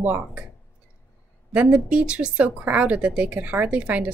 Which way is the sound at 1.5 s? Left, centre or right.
Right.